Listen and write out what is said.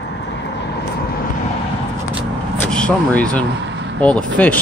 For some reason, all the fish